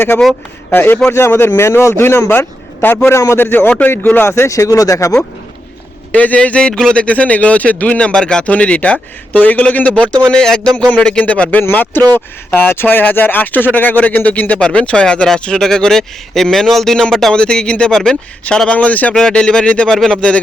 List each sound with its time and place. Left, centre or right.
0.7 s a man's voice: left
3.3 s a man's voice: left
4.4 s speech: left
6.1 s a man's voice: centre
19.1 s speech: centre
19.9 s speech: centre